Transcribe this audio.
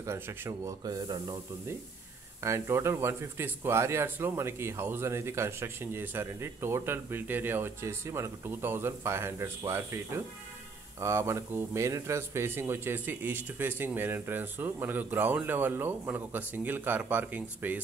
Construction work అనేది run అవుతుంది. And total 150 square యార్డ్స్లో మనకి హౌస్ అనేది కన్స్ట్రక్షన్ చేశారండి. Total built area వచ్చేసి మనకు 2500 స్క్వేర్ ఫీట్. మనకు main entrance facing వచ్చేసి east facing main entrance. మనకు గ్రౌండ్ లెవెల్లో మనకు ఒక single car parking space.